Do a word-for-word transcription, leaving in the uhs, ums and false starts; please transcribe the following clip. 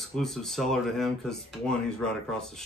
Exclusive seller to him because one, he's right across the